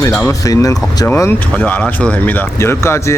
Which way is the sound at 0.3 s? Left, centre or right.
Left.